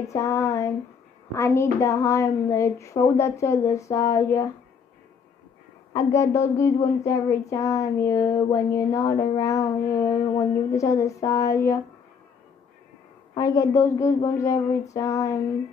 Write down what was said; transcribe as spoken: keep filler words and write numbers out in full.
Time. I need the Heimlich, throw that to the side, yeah. I got those goosebumps every time, yeah. When you're not around, yeah. When you're to the side, yeah. I get those goosebumps every time.